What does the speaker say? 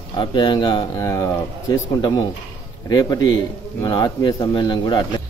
ఆప్యాయంగా చేసుకుంటాము. రేపటి మన ఆత్మీయ సమ్మేళనం కూడా అట్లే.